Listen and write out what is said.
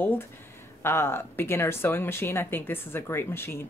Beginner sewing machine. I think this is a great machine.